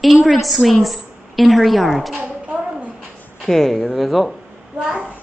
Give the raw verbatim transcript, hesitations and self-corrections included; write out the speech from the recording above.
Ingrid swings in her yard. 오케이. 계속해서. What?